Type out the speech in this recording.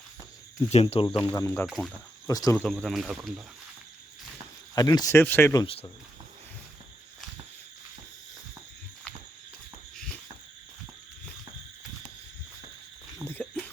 జంతువుల దొంగతనం కాకుండా, వస్తువుల దొంగతనం కాకుండా అన్నింటి సేఫ్ సైడ్లో ఉంచుతుంది. అందుకే.